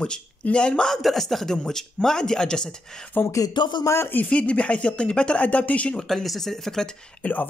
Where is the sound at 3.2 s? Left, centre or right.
Left.